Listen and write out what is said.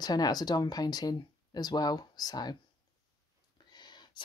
Turn out as a diamond painting as well. So.